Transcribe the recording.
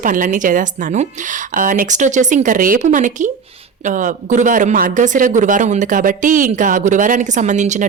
పనులన్నీ చేసేస్తున్నాను. నెక్స్ట్ వచ్చేసి ఇంకా రేపు మనకి గురువారం, మార్గశిర గురువారం ఉంది కాబట్టి ఇంకా గురువారానికి సంబంధించిన